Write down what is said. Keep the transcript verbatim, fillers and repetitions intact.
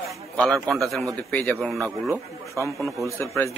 Colour কন্ট্রাস্টের মধ্যে পেয়ে যাবেন ওড়নাগুলো, সম্পূর্ণ হোলসেল প্রাইস।